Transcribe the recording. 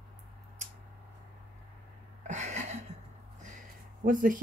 What's the